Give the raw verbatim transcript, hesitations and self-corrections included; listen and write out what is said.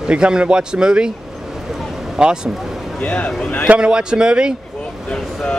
You coming to watch the movie? Awesome. Yeah. Well, now coming to watch the movie? Well, there's. Uh...